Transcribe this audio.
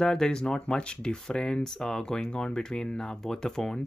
That there is not much difference going on between both the phones.